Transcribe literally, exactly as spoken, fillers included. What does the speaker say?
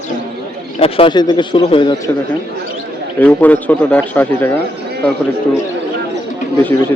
একশো আশি থেকে শুরু হয়ে যাচ্ছে দেখেন, এই উপরে ছোটটা একশো আশি টাকা, তারপর একটু বেশি বেশি।